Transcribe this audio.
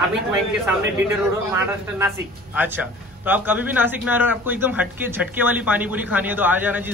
Amit wine के सामने, Dindori road, Maharashtra, Nashik. अच्छा, तो आप कभी भी नासिक में आ रहे हो और आपको एकदम हटके झटके वाली पानीपुरी खानी है तो आ जाना जी।